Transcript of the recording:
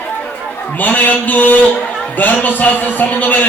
మన యందు ధర్మశాస్త్ర సంబంధమైన.